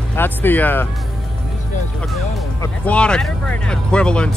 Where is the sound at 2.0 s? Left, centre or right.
Centre.